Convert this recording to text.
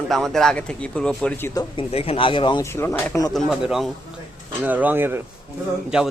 আমাদের আগে থেকেই পূর্ব পরিচিত, কিন্তু এখানে আগে রং ছিল না, এখন নতুনভাবে রঙের যাবতীয়।